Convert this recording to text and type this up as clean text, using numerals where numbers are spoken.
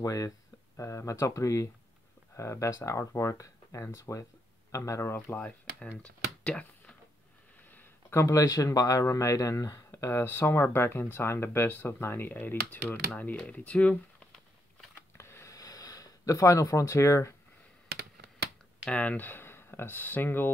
With my top 3 best artwork ends with A Matter of Life and Death. Compilation by Iron Maiden, Somewhere Back in Time, the best of 1980 to 1982. The Final Frontier, and a single.